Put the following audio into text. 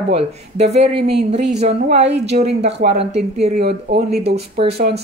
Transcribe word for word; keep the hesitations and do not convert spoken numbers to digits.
The very main reason why during the quarantine period, only those persons